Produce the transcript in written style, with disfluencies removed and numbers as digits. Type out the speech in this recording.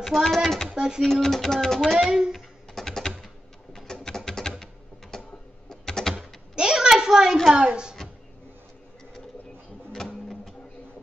Fly there. Let's see who's gonna win. They got my flying towers.